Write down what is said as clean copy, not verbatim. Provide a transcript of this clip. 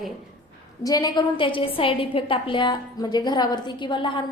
जेणेकरून त्याचे side effect आपल्या म्हणजे घरावरती किंवा लहान.